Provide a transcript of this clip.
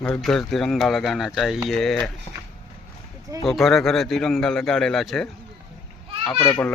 ઘર ઘર તિરંગા લગાના ચાહીએ. તો ઘરે ઘરે તિરંગા લગાડેલા છે, આપણે પણ.